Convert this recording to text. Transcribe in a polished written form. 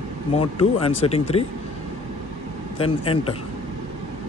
Mode 2 and setting 3, then enter.